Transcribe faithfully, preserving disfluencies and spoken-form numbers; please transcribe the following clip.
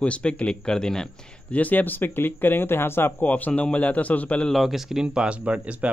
इस पर क्लिक कर देना है। तो जैसे आप इस पर क्लिक करेंगे तो यहाँ से आपको ऑप्शन मिल जाता है। सबसे पहले lock screen password, इस पर।